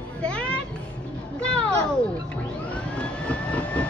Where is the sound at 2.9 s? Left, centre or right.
Centre.